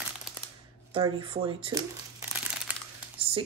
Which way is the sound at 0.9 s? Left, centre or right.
Centre.